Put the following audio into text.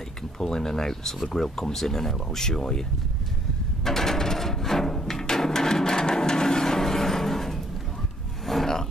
You can pull in and out so the grill comes in and out. I'll show you. Like that.